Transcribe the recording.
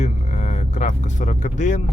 1.41.